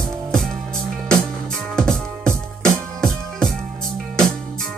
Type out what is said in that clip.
(no speech)